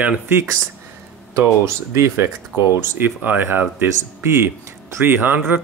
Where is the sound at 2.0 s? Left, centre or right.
Right.